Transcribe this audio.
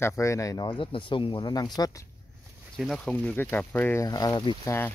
Cà phê này nó rất là sung và nó năng suất, chứ nó không như cái cà phê Arabica.